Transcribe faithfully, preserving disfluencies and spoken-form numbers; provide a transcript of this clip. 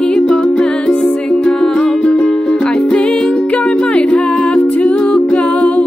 Keep on messing up. I think I might have to go.